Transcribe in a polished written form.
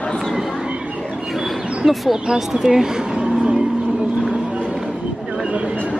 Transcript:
Not photo pass today.